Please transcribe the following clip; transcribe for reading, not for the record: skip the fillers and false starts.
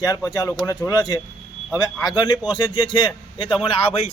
4-50 લોકોને છોડેલા છે. હવે આગળની પ્રોસેસ જે છે એ તમને આ ભાઈ.